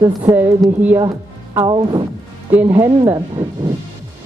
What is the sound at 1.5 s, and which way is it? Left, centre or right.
A woman's voice, centre.